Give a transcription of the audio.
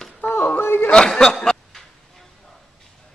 Oh my god.